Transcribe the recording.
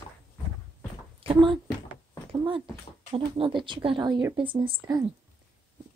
Come on. Come on. I don't know that you got all your business done.